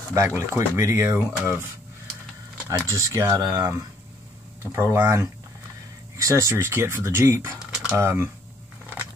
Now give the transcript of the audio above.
Back with a quick video of, I just got a Proline accessories kit for the Jeep.